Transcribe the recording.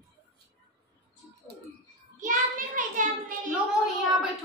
ये आपने खरीदा है अपने लिए। लो मोही, यहाँ बैठो।